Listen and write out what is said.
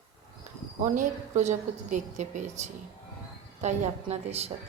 অনেক প্রজাপতি দেখতে পেয়েছি, তাই আপনাদের সাথে।